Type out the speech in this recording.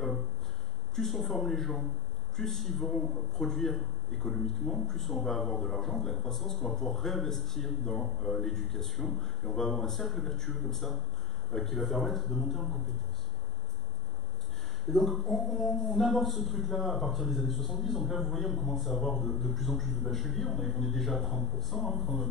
Plus on forme les gens, plus ils vont produire économiquement, plus on va avoir de l'argent, de la croissance qu'on va pouvoir réinvestir dans l'éducation, et on va avoir un cercle vertueux comme ça, qui va permettre de monter en compétences. Et donc, on amorce ce truc-là à partir des années 70. Donc là, vous voyez, on commence à avoir de plus en plus de bacheliers. On est déjà à 30%, hein,